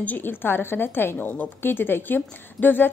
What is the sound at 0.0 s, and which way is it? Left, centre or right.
A woman's voice, left.